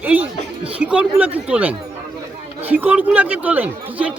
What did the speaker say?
এই শিকড়গুলোকে তোলেন, শিকড়গুলোকে তোলেন। কিসের?